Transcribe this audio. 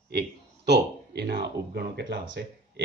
એક. તો એના ઉપગણો કેટલા હશે?